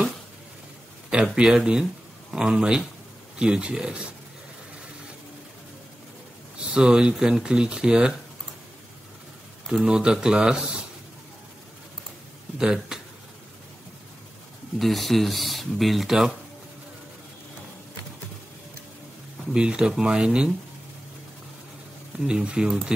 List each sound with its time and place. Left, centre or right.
1.1 s speech: centre
6.7 s speech: centre
9.7 s speech: centre
12.5 s speech: centre
14.8 s speech: centre
19.5 s speech: centre
22.2 s speech: centre